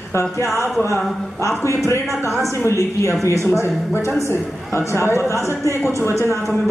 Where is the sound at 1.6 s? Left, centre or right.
Left.